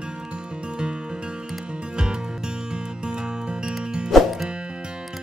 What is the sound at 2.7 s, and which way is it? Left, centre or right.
Music, right.